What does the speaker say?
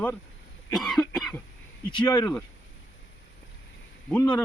Var. İkiye ayrılır. Bunların